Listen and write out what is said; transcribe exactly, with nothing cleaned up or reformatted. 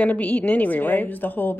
Gonna be eating anyway, right? I used the whole